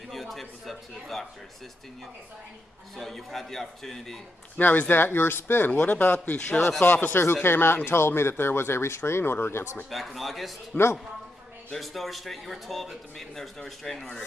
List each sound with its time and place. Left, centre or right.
0.1 s a man's voice: centre
3.0 s a man's voice: centre
4.6 s speech: left
5.7 s a man's voice: left
6.8 s speech: left
9.8 s a man's voice: centre
10.7 s a man's voice: left
11.7 s a man's voice: centre